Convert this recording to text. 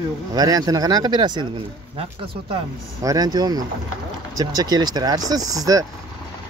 Variantini qanaqa berasiz endi buni? Naqqa sotamiz. Variant yo'qmi? Chipcha kelishtirarsiz. Sizda.